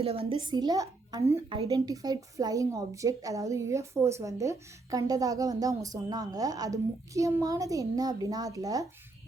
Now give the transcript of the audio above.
இதில் வந்து சில unidentified flying object, அதாவது யூஎஃப்ஓஸ் வந்து கண்டதாக வந்து அவங்க சொன்னாங்க. அது முக்கியமானது என்ன அப்படின்னா, அதில்